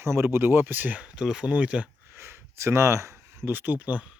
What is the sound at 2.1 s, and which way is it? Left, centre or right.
Speech, right.